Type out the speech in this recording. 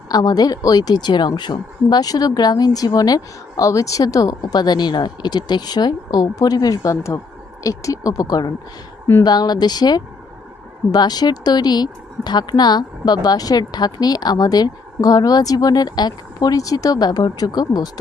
আমাদের ঐতিহ্যের অংশ। বাঁশ শুধু গ্রামীণ জীবনের অবিচ্ছেদ্য উপাদানই নয়, এটি টেকসই ও পরিবেশ বান্ধব একটি উপকরণ। বাংলাদেশের বাঁশের তৈরি ঢাকনা বা বাঁশের ঢাকনি আমাদের ঘরোয়া জীবনের এক পরিচিত ব্যবহারযোগ্য বস্তু।